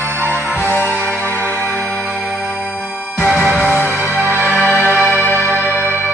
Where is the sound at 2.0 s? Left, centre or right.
Centre.